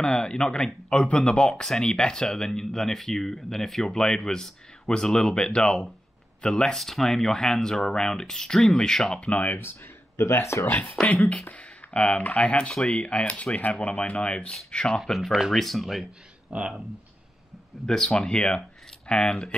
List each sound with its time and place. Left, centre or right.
0.0 s speech: centre
9.2 s speech: left
9.6 s speech: left
11.5 s speech: left
15.5 s speech: centre
16.4 s speech: right
17.8 s speech: centre